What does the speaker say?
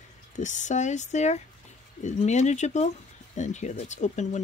This size there is manageable. And here, let's open one.